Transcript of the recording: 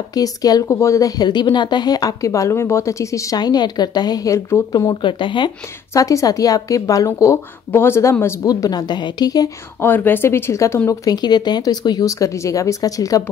आपके स्कैल्प को बहुत ज़्यादा हेल्दी बनाता है, आपके बालों में बहुत अच्छी सी शाइन ऐड करता है, hair growth promote करता है, साथ ही साथ ये आपके बालों को बहुत ज़्यादा मजबूत बनाता है, ठीक है। और वैसे भी छिलका तो हम लोग फेंक ही देते हैं, तो इसको यूज़ कर लीजिएगा। अब इसका छिलका।